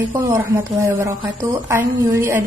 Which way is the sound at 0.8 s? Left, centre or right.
Centre.